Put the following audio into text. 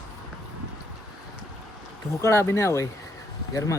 ઢોકળા બન્યા હોય ગરમા.